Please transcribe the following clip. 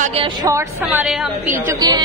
आ गया शॉर्ट्स हमारे, हम पी चुके हैं।